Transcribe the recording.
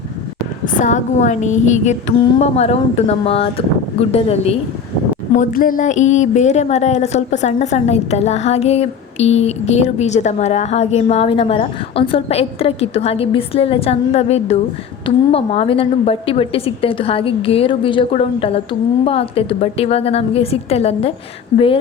ಸಾಗುವಾಣಿ ಹೀಗೆ ತುಂಬ ಮರ ಉಂಟು ನಮ್ಮ ಗುಡ್ಡದಲ್ಲಿ. ಮೊದಲೆಲ್ಲ ಈ ಬೇರೆ ಮರ ಎಲ್ಲ ಸ್ವಲ್ಪ ಸಣ್ಣ ಸಣ್ಣ ಇತ್ತಲ್ಲ, ಹಾಗೆ ಈ ಗೇರು ಬೀಜದ ಮರ ಹಾಗೆ ಮಾವಿನ ಮರ ಒಂದು ಸ್ವಲ್ಪ ಎತ್ತರಕ್ಕಿತ್ತು. ಹಾಗೆ ಬಿಸಿಲೆಲ್ಲ ಚಂದ ಬಿದ್ದು ತುಂಬ ಮಾವಿನ ಹಣ್ಣು ಬಟ್ಟಿ ಬಟ್ಟಿ ಸಿಗ್ತಾಯಿತ್ತು. ಹಾಗೆ ಗೇರು ಬೀಜ ಕೂಡ ಉಂಟಲ್ಲ, ತುಂಬ ಆಗ್ತಾಯಿತ್ತು. ಬಟ್ ಇವಾಗ ನಮಗೆ ಸಿಗ್ತಾಯಿಲ್ಲ, ಅಂದರೆ ಬೇರೆ.